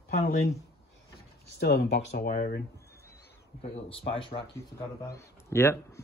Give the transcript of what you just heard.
Paneling, still haven't boxed our wiring. You've got your little spice rack you forgot about. Yep.